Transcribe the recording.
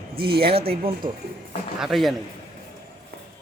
জি, এনে তো এই পর্যন্ত হাঁটাই জানাই।